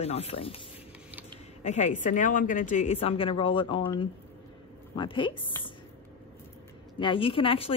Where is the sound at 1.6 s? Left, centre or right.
Left.